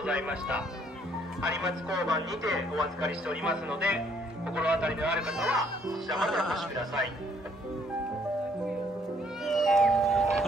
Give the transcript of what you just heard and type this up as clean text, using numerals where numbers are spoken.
ございました。有松交番にてお預かりしておりますので、心当たりのある方はこちらまでお越しください。